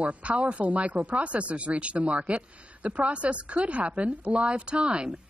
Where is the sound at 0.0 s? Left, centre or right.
Right.